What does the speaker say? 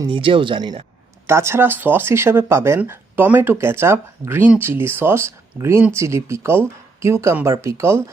নিজেও জানি না। তাছাড়া সস হিসেবে পাবেন tomato ketchup, green chilli sauce, green chilli pickle, cucumber pickle.